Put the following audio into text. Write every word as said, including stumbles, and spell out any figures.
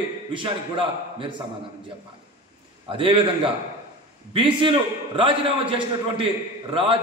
విషయానికి కూడా మీరు సమాధానం చెప్పాలి. అదేవిధంగా బీసీలు రాజీనామా చేసినటువంటి రాజ.